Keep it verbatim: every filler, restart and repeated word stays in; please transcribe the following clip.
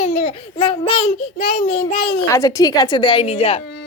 না, দেয়নি, দেয়নি, দেয়নি। আচ্ছা ঠিক আছে, দেয়নি, যা।